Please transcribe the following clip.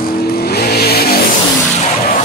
(no speech)